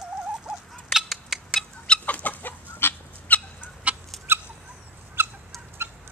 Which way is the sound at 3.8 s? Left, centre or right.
Right.